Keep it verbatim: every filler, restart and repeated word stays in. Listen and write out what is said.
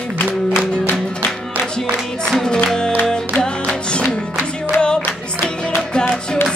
But you need to learn the truth, 'cause you're always thinking about yourself.